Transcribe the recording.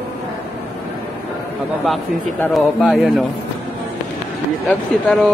Papabaksin si Taropa, yun oh. Meet up si Taropa.